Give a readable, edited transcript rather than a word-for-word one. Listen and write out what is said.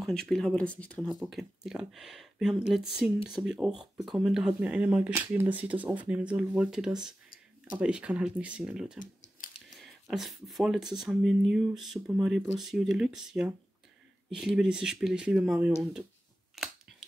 Ein Spiel habe, das nicht drin habe. Okay, egal. Wir haben Let's Sing, das habe ich auch bekommen. Da hat mir eine mal geschrieben, dass ich das aufnehmen soll. Wollt ihr das? Aber ich kann halt nicht singen, Leute. Als vorletztes haben wir New Super Mario Bros. U Deluxe. Ja, ich liebe dieses Spiel, ich liebe Mario und